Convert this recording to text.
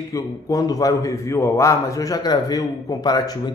Quando vai o review ao ar, mas eu já gravei o comparativo.